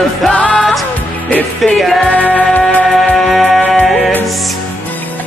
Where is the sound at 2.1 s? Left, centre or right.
Left.